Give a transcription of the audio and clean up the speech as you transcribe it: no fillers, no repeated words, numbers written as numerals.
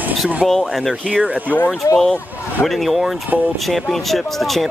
Super Bowl, and they're here at the Orange Bowl, winning the Orange Bowl championships, the